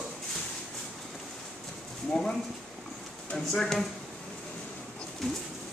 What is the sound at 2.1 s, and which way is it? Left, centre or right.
A man's voice, centre.